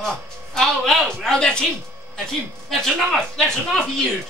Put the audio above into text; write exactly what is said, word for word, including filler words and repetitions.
Oh, oh, oh, oh, that's him. That's him. That's a knife. That's a knife he used.